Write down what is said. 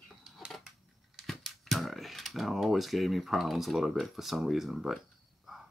All right, that always gave me problems a little bit for some reason, but.